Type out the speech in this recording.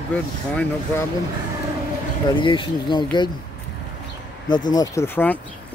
Good, fine, no problem. Radiation's no good. Nothing left to the front.